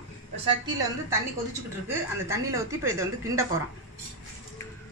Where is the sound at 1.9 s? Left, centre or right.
Centre.